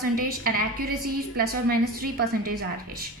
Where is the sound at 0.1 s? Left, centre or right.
Right.